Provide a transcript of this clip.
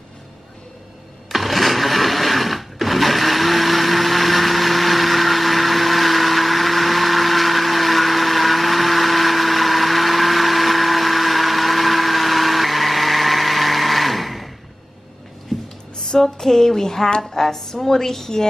So okay, we have a smoothie here.